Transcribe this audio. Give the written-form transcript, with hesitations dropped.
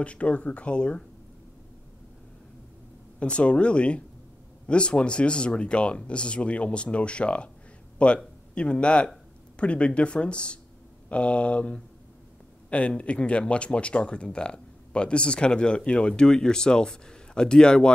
Much darker color. And so really, this one, see, this is already gone. This is really almost no sha. But even that, pretty big difference. And it can get much, much darker than that. But this is kind of a, you know, a do-it-yourself, a DIY.